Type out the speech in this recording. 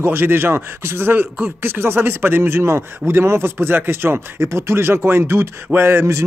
Égorger des gens. Qu'est-ce que vous en savez, c'est pas des musulmans. Au bout d'un moment, faut se poser la question. Et pour tous les gens qui ont un doute, ouais, musulmans.